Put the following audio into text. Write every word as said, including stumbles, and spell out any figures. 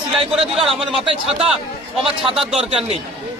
সেলাই করে দিল, আর আমার মাথায় ছাতা, আমার ছাতার দরকার নেই।